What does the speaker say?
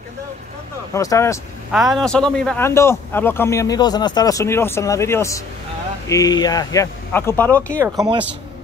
¿Cómo estás? Ah, no, solo me ando. Hablo con mis amigos en los Estados Unidos en los videos. Y, ya. ¿Ocupado aquí o cómo es?